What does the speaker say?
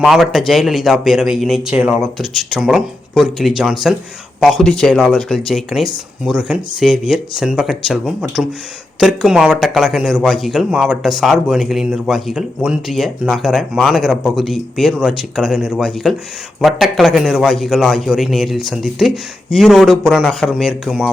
மாவட்ட ஜெயலலிதா பேரவை இணைச் செயலாளர் திருச்சிற்றம்பலம், பொற்கிளி ஜான்சன், பகுதி செயலாளர்கள் ஜெயகணேஷ், முருகன், சேவியர், செண்பகச்செல்வம் மற்றும் தெற்கு மாவட்ட கழக நிர்வாகிகள், மாவட்ட சார்பு அணிகளின் நிர்வாகிகள், ஒன்றிய, நகர, மாநகர பகுதி பேரூராட்சி கழக நிர்வாகிகள், வட்டக்கழக நிர்வாகிகள் ஆகியோரை நேரில் சந்தித்து ஈரோடு புறநகர் மேற்கு